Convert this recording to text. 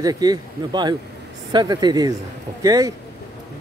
Aqui no bairro Santa Teresa, ok?